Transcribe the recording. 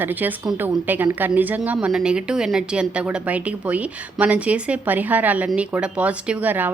సరిచేసుకుంటూ ఉంటే కనుక నిజంగా మన నెగిటివ్ ఎనర్జీ అంతా కూడా బయటికి పోయి మనం చేసే పరిహారాలన్నీ కూడా పాజిటివ్గా.